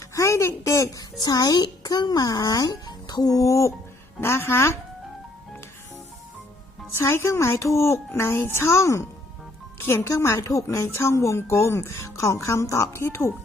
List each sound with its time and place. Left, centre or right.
0.1 s a sound: left
1.8 s a child's voice: left
4.2 s a woman's voice: left
7.3 s a woman's voice: left